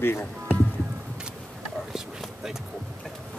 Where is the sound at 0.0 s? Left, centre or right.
Left.